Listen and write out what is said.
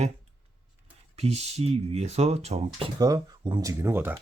BC 위에서 점 P가 움직이는 거다.